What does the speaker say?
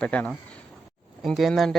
పెట్టాను. ఇంకేందంటే.